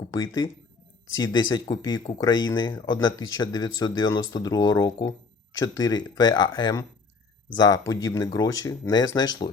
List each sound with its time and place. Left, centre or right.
0.1 s speech: centre